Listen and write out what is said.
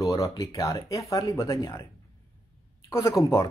Loro a cliccare e a farli guadagnare. Cosa comporta?